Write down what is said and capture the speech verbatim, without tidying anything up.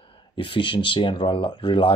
Efficiency and reliability.